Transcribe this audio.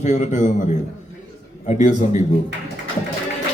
Favourite ഏതാണെന്നറിയോ? Adios amigo.